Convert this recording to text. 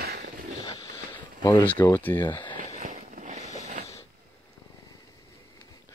I'll just go with the.